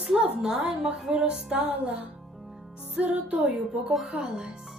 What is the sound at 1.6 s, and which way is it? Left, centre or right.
Music, right.